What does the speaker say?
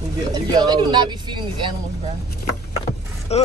You get all of Yo, they do not it. be feeding these animals, bro.